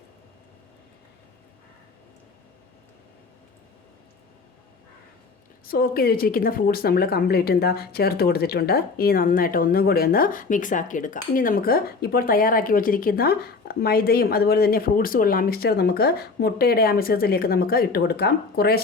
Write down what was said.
Soak ചെയ്ത് വെച്ചിരിക്കുന്ന fruits നമ്മൾ കംപ്ലീറ്റ് ചേർത്ത് കൊടുത്തിട്ടുണ്ട്. ഇനി നന്നായിട്ട് ഒന്നും കൂടി ഒന്ന് മിക്സ് ആക്കി എടുക്കാം. ഇനി നമുക്ക് ഇപ്പോൾ തയ്യാറാക്കി വെച്ചിരിക്കുന്ന മൈദയും അതുപോലെ തന്നെ ഫ്രൂട്ട്സും ഉള്ള ആ മിക്സ്ചർ നമുക്ക് മുട്ടയുടെ ആ മിശ്രിതത്തിലേക്ക് നമുക്ക് ഇട്ട് കൊടുക്കാം. കുറേശ്ശെ.